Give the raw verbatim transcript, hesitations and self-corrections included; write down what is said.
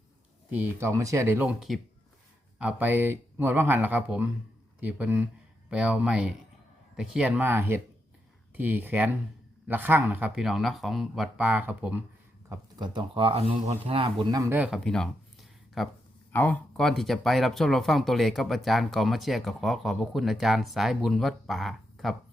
ที่เก่ามาเชียร์ได้ลงคลิป เอาไปงวดว่างหันล่ะครับผมที่เพิ่นไปเอาไม้ ตะเคียนมาเฮ็ด ที่แขวนระฆังนะครับ พี่น้องเนาะของวัดป่าครับผมครับก็ต้องขออนุโมทนาบุญนำเด้อครับพี่น้อง ครับเอาก่อนที่จะไปรับชมรับฟังตัวเลขกับอาจารย์เก่ามาเชียร์ก็ขอขอบพระคุณอาจารย์สายบุญวัดป่าครับ